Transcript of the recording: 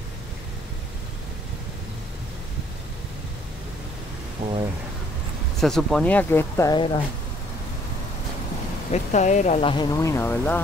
Pues se suponía que esta era la genuina, ¿verdad?